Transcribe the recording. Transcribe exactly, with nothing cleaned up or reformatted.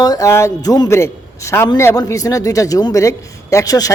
Zoom break, সামনে এবং পিছনে দুইটা জুম ব্রেক, একশো।